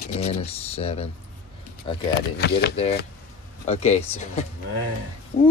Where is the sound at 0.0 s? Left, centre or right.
Centre.